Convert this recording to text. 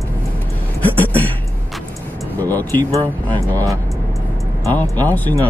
But low key, bro, I ain't gonna lie. I don't see nothing.